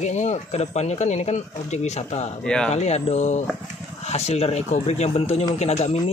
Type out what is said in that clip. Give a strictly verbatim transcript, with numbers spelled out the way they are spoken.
Kayaknya kedepannya kan ini kan objek wisata. Ya. Barangkali ada hasil dari ecobrick yang bentuknya mungkin agak mini.